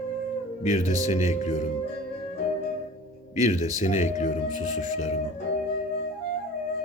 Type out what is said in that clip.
Bir de seni ekliyorum. Bir de seni ekliyorum susuşlarıma.